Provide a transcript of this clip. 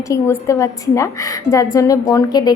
ঠিক বুঝতে পারছি না, যার জন্যে বোনকে।